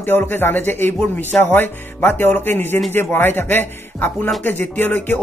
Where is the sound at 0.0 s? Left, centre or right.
Left.